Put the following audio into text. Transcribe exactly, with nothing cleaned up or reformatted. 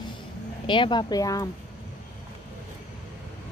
ए बाप रे, आम।